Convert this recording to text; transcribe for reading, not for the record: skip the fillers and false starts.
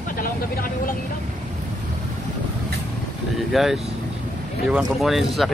Dalawang gabi na kami walang ilaw. Sige guys, iwan ko muna yung sasakyan.